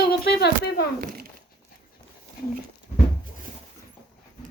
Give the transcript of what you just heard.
Paper, paper.